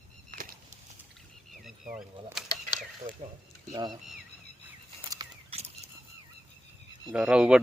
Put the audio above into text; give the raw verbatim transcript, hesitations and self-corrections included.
రవ్వు.